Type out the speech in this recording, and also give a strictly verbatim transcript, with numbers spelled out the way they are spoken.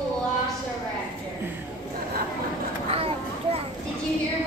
Velociraptor. Did you hear?